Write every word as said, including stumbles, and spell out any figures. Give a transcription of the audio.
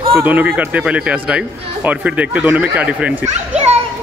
तो दोनों की करते हैं पहले टेस्ट ड्राइव और फिर देखते हैं दोनों में क्या डिफरेंस है।